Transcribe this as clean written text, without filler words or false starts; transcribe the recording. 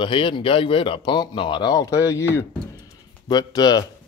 Ahead and gave it a pump knot, I'll tell you. But